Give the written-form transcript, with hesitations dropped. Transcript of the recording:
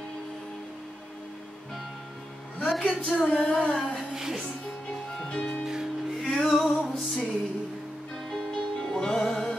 Look into your eyes, you will see what.